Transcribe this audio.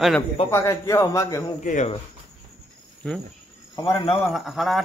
અને પપ્પા કઈ કેવા માંગે, હું કે હવે? અમારે 9, 8:30.